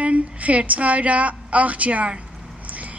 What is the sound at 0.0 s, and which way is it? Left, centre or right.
A woman's voice, right.